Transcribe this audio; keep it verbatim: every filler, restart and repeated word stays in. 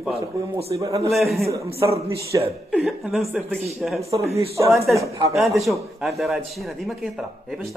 أخويا مصيبة، أنا مسردني الشعب. أنا مصيفطك الشعب. مسردني الشعب. انت انت شوف، انت راه هادشي راه ديما كيطرا باش.